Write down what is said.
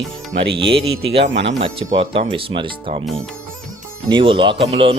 మరి ఏ రీతిగా మనం మర్చిపోతాం, విస్మరిస్తాము? నీవు లోకంలోనూ